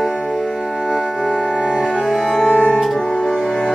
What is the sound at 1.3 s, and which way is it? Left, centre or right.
Music, left.